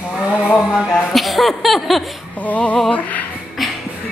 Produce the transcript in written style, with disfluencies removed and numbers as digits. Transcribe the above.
Oh my God. Oh.